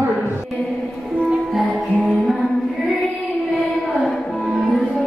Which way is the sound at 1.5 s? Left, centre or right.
Centre.